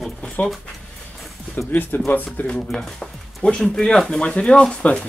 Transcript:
Вот кусок. Это 223 рубля. Очень приятный материал, кстати.